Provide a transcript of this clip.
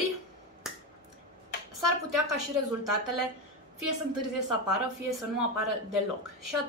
S-ar putea ca și rezultatele fie să întârzie să apară, fie să nu apară deloc. Și